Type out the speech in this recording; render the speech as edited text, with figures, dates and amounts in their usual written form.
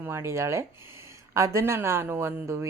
ಮಾಡಿದ್ದಾಳೆ. ಅದನ್ನು ನಾನು ಒಂದು.